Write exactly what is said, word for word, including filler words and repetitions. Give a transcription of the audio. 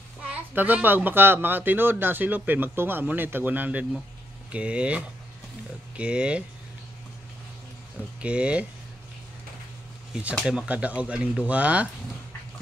Tato pag maka makatinuod na si Lupin, magtunga mo ni tag one hundred mo. Okay. Okay. Okay. Kinsa kay makadaog aning duha?